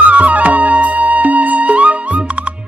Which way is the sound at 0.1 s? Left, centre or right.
Right.